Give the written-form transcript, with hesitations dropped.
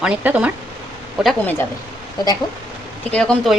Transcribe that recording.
অনেকটা তোমার ওটা কমে যাবে। তো দেখো ঠিক এরকম তৈরি।